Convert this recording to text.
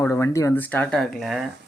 வண்டி வந்து ஸ்டார்ட் ஆகலை.